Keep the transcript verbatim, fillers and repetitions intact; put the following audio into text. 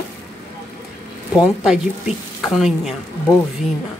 Ponta de picanha bovina.